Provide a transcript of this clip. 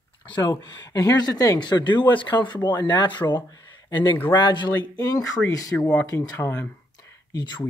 So, and here's the thing. So do what's comfortable and natural, and then gradually increase your walking time each week.